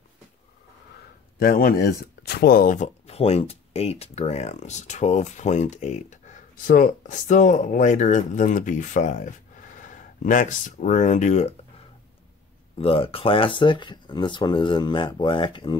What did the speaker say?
That one is 12.8 grams. 12.8. So still lighter than the B5. Next, we're going to do the Classic, and this one is in matte black and